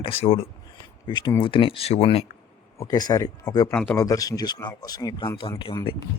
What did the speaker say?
అంటే శివుడు, విష్ణుమూర్తిని శివుణ్ణి ఒకేసారి ఒకే ప్రాంతంలో దర్శనం చేసుకునే అవకాశం ఈ ప్రాంతానికి ఉంది.